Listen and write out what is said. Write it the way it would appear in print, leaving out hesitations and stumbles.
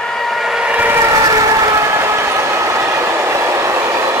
(no speech)